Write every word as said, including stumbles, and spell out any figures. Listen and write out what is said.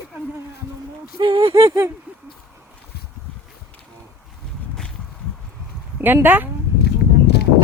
Ganda? Maganda.